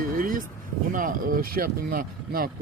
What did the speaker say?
Ріст, вона щеплена на.